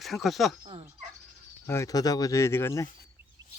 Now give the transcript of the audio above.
삼컸어? 어. 더 잡아줘야 되겠네.